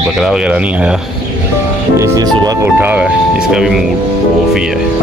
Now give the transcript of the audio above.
बकरा वगैरह नहीं आया, इसलिए सुबह को उठा हुआ है, इसका भी मूड ऑफ ही है।